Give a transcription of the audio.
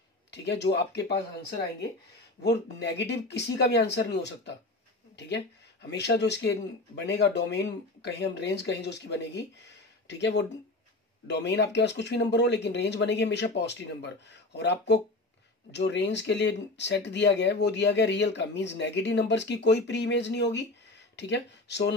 ठीक है, जो आपके पास आंसर आएंगे वो नेगेटिव किसी का भी आंसर नहीं हो सकता, ठीक है। हमेशा जो इसके बनेगा डोमेन कहें हम, रेंज कहें जो उसकी बनेगी, ठीक है, वो डोमेन आपके पास कुछ भी नंबर हो लेकिन रेंज बनेगी हमेशा पॉजिटिव नंबर। और आपको जो रेंज के लिए सेट दिया गया है वो दिया गया रियल का, means negative numbers की कोई प्री इमेज नहीं होगी, ठीक है। सो।